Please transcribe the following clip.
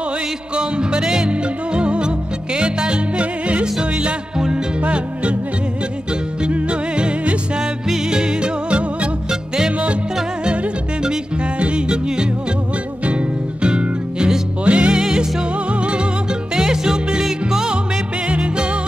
Hoy comprendo que tal vez soy la culpable. No he sabido demostrarte mi cariño. Es por eso te suplico me perdones.